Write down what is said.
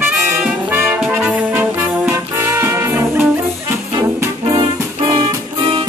(no speech)